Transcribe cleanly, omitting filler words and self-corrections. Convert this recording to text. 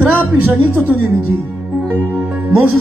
Trápiš a nikto to nevidí. Môžeš.